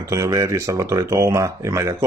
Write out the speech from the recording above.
Antonio Verri, Salvatore Toma e Maria.